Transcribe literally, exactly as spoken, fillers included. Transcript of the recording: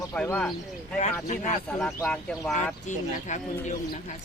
ไปว่าให้มาที่หน้าศาลากลางจังหวัด จริงนะคะ คุณยงนะคะ